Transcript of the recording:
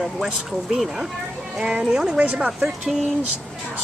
Of West Covina, and he only weighs about 13